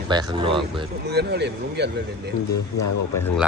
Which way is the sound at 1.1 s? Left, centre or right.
Right.